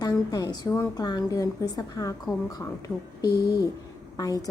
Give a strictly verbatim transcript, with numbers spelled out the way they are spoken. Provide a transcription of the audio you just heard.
ตั้งแต่ช่วงกลางเดือนพฤษภาคมของทุกปี ไปจ